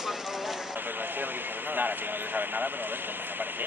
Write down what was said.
Pero la chica no quiere saber nada. Nada, la chica no quiere saber nada, pero a ver, tendrá que aparecer.